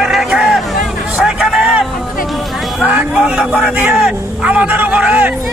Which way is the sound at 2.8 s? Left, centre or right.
Centre.